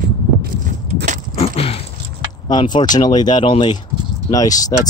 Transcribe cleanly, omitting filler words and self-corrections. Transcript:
Unfortunately, that only, nice, that's